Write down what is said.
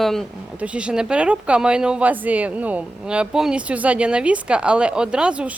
Точніше, не переробка, а маю на увазі, ну, повністю задня навіска, але одразу.